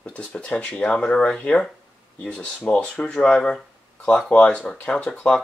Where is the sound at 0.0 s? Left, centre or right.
Centre.